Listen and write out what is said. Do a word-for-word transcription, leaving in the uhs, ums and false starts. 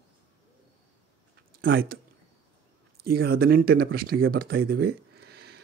ಆಯಿತು, ಈಗ ಹದಿನೆಂಟನೇ ಪ್ರಶ್ನೆಗೆ ಬರ್ತಾ ಇದ್ದೀವಿ.